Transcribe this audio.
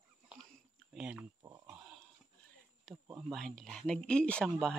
Ayan po. Ito po ang bahay nila. Nag-iisang bahay.